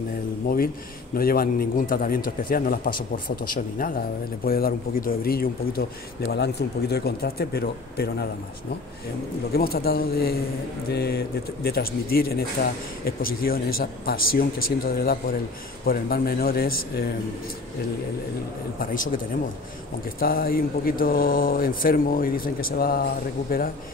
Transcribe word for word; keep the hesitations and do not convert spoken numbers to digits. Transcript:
El móvil no llevan ningún tratamiento especial, no las paso por Photoshop ni nada, le puede dar un poquito de brillo, un poquito de balance, un poquito de contraste, pero, pero nada más, ¿no? Eh, lo que hemos tratado de, de, de, de transmitir en esta exposición, en esa pasión que siento de verdad por el, por el Mar Menor, es eh, el, el, el paraíso que tenemos. Aunque está ahí un poquito enfermo y dicen que se va a recuperar.